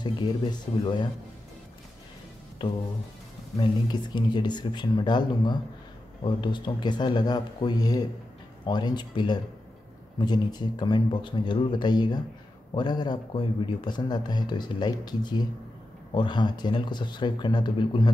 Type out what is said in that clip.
Gear base से बुलवाया, तो मैं लिंक इसके नीचे डिस्क्रिप्शन में डाल दूँगा। और दोस्तों कैसा लगा आपको यह ऑरेंज पिलर, मुझे नीचे कमेंट बॉक्स में ज़रूर बताइएगा। और अगर आपको ये वीडियो पसंद आता है तो इसे लाइक कीजिए और हाँ, चैनल को सब्सक्राइब करना तो बिल्कुल मत।